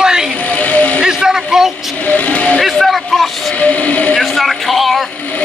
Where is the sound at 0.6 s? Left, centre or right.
Left.